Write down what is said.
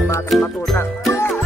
Batang batuta.